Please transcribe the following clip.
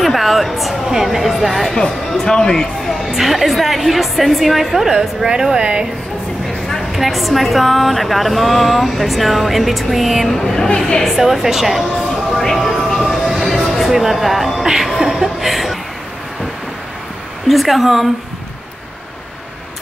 About him is that Oh, tell me. Is that he just sends me my photos right away. Connects to my phone, I've got them all. There's no in-between. So efficient. So we love that. Just got home.